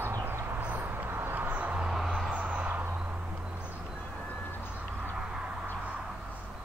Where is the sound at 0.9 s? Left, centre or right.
Right.